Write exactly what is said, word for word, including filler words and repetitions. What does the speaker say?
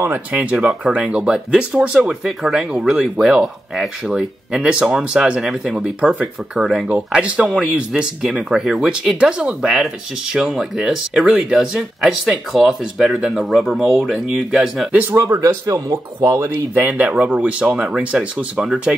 On a tangent about Kurt Angle, but this torso would fit Kurt Angle really well, actually. And this arm size and everything would be perfect for Kurt Angle. I just don't want to use this gimmick right here, which it doesn't look bad if it's just chilling like this. It really doesn't. I just think cloth is better than the rubber mold, and you guys know this rubber does feel more quality than that rubber we saw in that ringside exclusive Undertaker.